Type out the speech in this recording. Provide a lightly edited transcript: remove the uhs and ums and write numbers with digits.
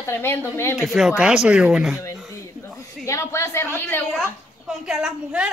Tremendo meme. Qué feo caso, dijo una. Bendito. Ya no puede ser libre una. Con que a las mujeres.